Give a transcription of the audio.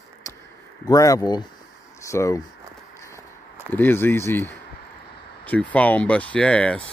Gravel, so it is easy to fall and bust your ass.